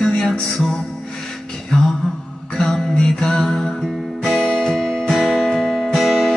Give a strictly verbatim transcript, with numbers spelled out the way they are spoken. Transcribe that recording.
그 약속 기억합니다.